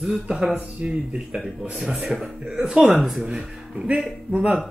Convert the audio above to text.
ずっと話できたりもしますよね。そうなんですよね。で、まあ。